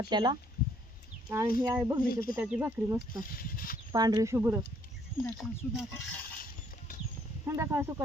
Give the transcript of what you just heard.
त्याला. आणि ही आहे भगरीच्या पिठाची भाकरी, मस्त पांढरी शुभ्र. संध्याकाळ.